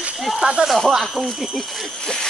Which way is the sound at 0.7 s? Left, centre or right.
Centre.